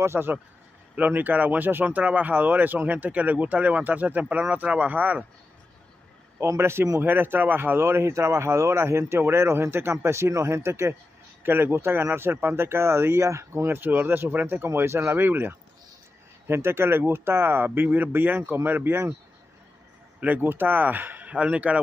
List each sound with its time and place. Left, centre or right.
0.0 s a man's voice: right
6.4 s a man's voice: right
20.2 s speech: right